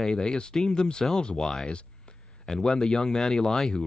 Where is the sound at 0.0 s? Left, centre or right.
Centre.